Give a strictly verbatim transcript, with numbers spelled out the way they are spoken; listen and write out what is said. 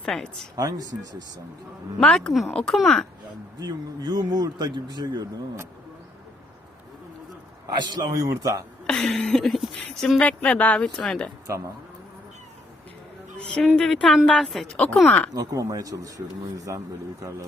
Seç. Hangisini seçsem ki? Hmm. Bakma, okuma. Yani bir yum- yumurta gibi bir şey gördüm ama. Haşlama yumurta. Şimdi bekle, daha bitmedi. Tamam. Şimdi bir tane daha seç. Okuma. Okumamaya çalışıyorum, o yüzden böyle yukarılara.